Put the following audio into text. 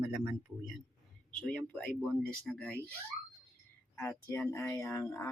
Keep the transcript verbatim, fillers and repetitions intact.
Malaman po yan. So yan po ay boneless na, guys. At yan ay ang